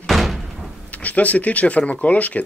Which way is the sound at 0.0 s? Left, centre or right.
Centre.